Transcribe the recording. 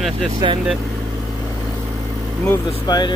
Gonna just send it. Move the spider.